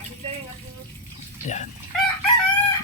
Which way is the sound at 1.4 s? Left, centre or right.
Left.